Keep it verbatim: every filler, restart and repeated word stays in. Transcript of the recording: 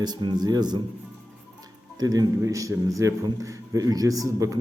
İsminizi yazın. Dediğim gibi işleminizi yapın ve ücretsiz bakım.